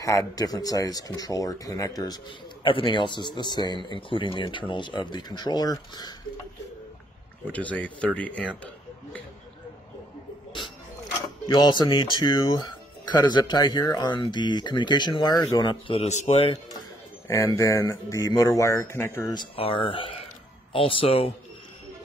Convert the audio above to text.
Had different size controller connectors. Everything else is the same, including the internals of the controller, which is a 30 amp. You'll also need to cut a zip tie here on the communication wire going up to the display, and then the motor wire connectors are also